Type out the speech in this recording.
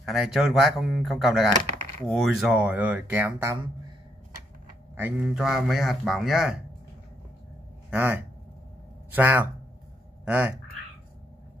Hạt này trơn quá không không cầm được à? Ui giời ơi, kém tắm. Anh cho mấy hạt bóng nhá. Này. Sao? Đây.